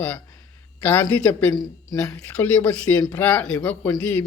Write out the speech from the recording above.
การที่จะเป็นนะเขาเรียกว่าเซียนพระหรือว่าคนที่